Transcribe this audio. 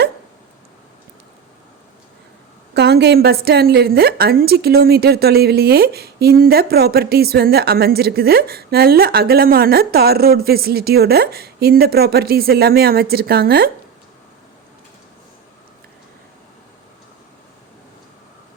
Kangeyam bus ஸ்டாண்ட்லேருந்து 5 kilometre தொலைவிலேயே இந்த properties வந்து அமைஞ்சிருக்குது. நல்ல அகலமான தார் ரோடு ஃபெசிலிட்டியோட இந்த ப்ராப்பர்ட்டிஸ் எல்லாமே அமைச்சிருக்காங்க.